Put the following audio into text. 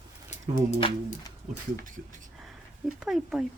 어머, 어머, 어머, 어떻게, 어떻게, 어떻게. 이뻐, 이뻐, 이뻐.